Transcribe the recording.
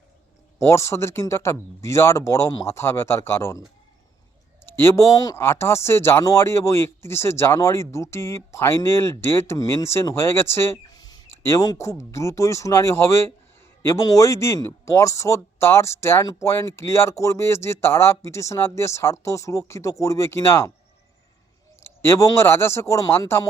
পর্ষদের কিন্তু একটা বিরাট বড় মাথা ব্যথার কারণ। এবং 28শে জানুয়ারি এবং 31শে জানুয়ারি দুটি final date mention হয়ে গেছে এবং খুব দ্রুতই শুনানি হবে এবং ওই দিন পর্ষদ তার stand point clear করবে যে তারা পিটিশনারদের স্বার্থ সুরক্ষিত করবে কিনা। এবং রাজাশেখর মান্থা।